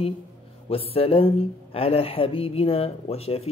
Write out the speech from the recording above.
والسلام على حبيبنا وشفيعنا.